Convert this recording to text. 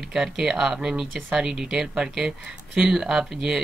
करके आपने नीचे सारी डिटेल पढ़ के फिल आप ये।